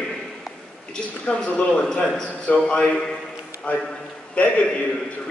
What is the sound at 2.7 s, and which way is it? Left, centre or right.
A man's voice, left.